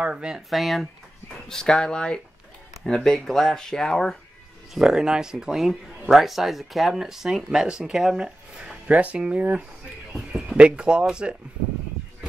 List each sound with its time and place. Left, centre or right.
0.0 s speech: centre
0.5 s speech: centre
1.5 s speech: centre
4.7 s speech: centre
8.5 s speech: centre
10.1 s speech: centre